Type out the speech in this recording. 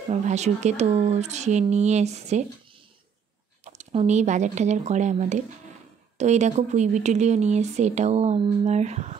আমার ভাসুরকে, তো সে নিয়ে এসছে, উনি বাজার টাজার করে আমাদের। তো এই দেখো পুঁই বিটুলিও নিয়ে এসছে, এটাও আমার।